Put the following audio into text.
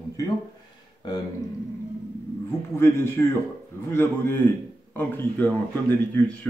Vous pouvez bien sûr vous abonner en cliquant comme d'habitude sur